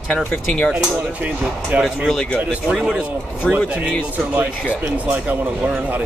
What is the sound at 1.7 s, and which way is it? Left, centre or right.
Speech, right.